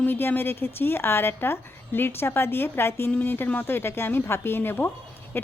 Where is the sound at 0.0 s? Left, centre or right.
Left.